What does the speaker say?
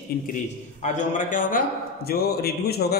Increase. और जो हमारा क्या होगा, जो रिड्यूस होगा।